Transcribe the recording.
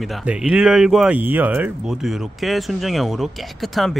네, 1열과 2열 모두 이렇게 순정형으로 깨끗한.